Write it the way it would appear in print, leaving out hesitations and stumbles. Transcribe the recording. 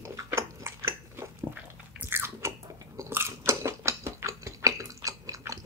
(no speech)